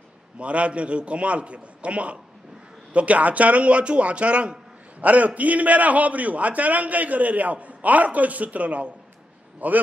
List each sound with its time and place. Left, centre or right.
0.4 s a man's voice: right